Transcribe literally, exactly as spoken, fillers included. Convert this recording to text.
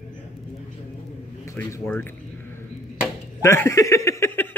Please work.